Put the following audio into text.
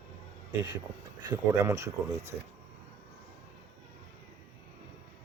এই শিকড় এমন শিকড় হয়েছে।